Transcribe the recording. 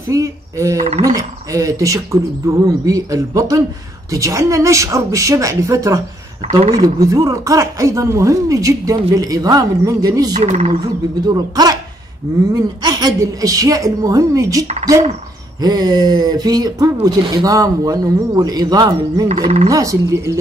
في منع تشكل الدهون بالبطن، تجعلنا نشعر بالشبع لفترة طويلة. بذور القرع أيضا مهمة جدا للعظام، المنغنيزيوم الموجود ببذور القرع من أحد الأشياء المهمة جدا في قوة العظام ونمو العظام. الناس اللي